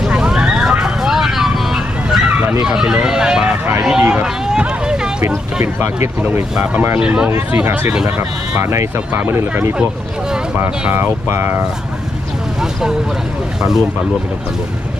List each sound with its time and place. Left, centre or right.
0.0 s vehicle: centre
2.6 s speech: centre
6.0 s speech: right
7.0 s speech: centre
7.3 s speech: right
8.5 s speech: right
9.1 s speech: right
9.4 s speech: right
10.9 s speech: right
13.6 s speech: centre